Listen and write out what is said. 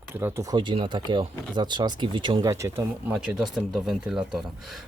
Która tu wchodzi na takie zatrzaski, wyciągacie to, macie dostęp do wentylatora.